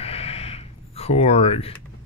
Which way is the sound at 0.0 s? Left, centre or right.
Centre.